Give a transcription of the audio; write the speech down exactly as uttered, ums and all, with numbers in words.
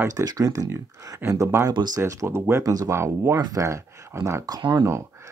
That strengthen you. And the Bible says, for the weapons of our warfare are not carnal,